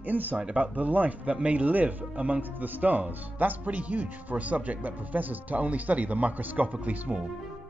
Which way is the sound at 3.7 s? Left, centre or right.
Right.